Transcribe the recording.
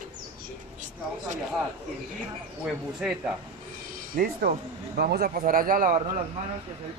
Vamos a viajar en jeep o en buseta. ¿Listo? Vamos a pasar allá a lavarnos las manos y hacer el